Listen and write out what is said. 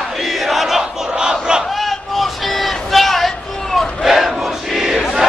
هنحفر قبرك. المشير ساعد نور. المشير.